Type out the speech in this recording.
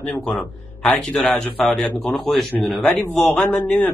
نمی‌کنم، هر کی داره هر جا فعالیت می‌کنه خودش می‌دونه، ولی واقعا من نمی‌دونم.